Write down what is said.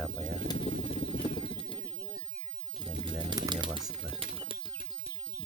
Baya kendilerini suya bastılar.